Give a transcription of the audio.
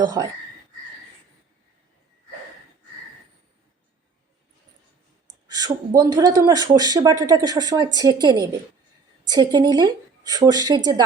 হয়। বন্ধুরা, তোমরা সর্ষে বাটাটাকে সবসময় ছেঁকে নেবে। ছেঁকে নিলে সর্ষের যে